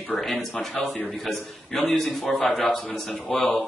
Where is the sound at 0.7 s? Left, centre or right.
Left.